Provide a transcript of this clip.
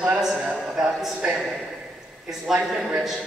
Let us know about his family, his life enriched